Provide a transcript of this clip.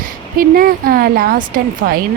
പിന്നെ last and final.